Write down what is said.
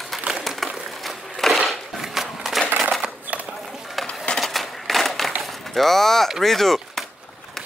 Ja, redo.